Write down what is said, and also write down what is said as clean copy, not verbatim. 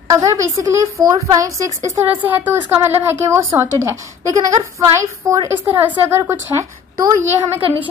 अगर बेसिकली 4 5 6 इस तरह से है तो इसका मतलब है कि वो सॉर्टेड है, लेकिन अगर 5 4 इस तरह से अगर कुछ है तो ये हमें कंडीशन।